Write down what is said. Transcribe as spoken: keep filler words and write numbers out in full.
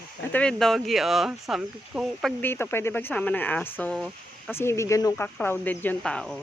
Ito may doggy, oh. Sabi ko, kung pag dito, pwede magsama ng aso. Kasi hindi ganun ka-crowded yung tao.